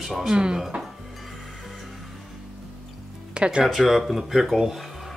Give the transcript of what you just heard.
Sauce and the ketchup and the pickle.